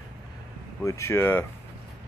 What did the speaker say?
which